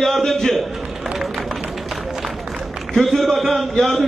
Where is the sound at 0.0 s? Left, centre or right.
Centre.